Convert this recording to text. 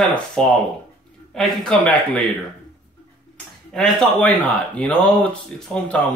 Kind of follow. I can come back later. And I thought, why not? You know, it's hometown.